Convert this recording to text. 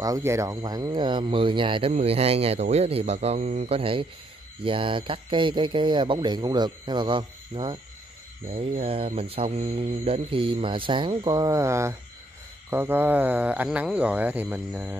Ở giai đoạn khoảng 10 ngày đến 12 ngày tuổi thì bà con có thể và cắt cái bóng điện cũng được nha bà con. Đó, để mình xong đến khi mà sáng có ánh nắng rồi thì mình.